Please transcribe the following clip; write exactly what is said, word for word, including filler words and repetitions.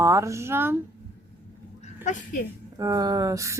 Спаржа, Пошли. е,